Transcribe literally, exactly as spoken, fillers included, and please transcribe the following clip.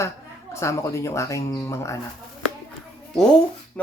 Kasama ko din yung aking mga anak. Oh!